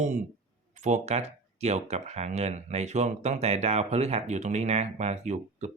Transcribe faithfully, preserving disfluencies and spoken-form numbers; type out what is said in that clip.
มุ่งโฟกัสเกี่ยวกับหาเงินในช่วงตั้งแต่ดาวพฤหัสอยู่ตรงนี้นะ มาอยู่เกือบ